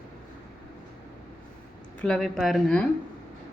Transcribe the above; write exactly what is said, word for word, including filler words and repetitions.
ஃபுல்லாகவே பாருங்கள்.